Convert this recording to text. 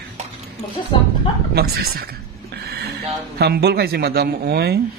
Magsasaka. Magsasaka. Humble kay si Madam Oy.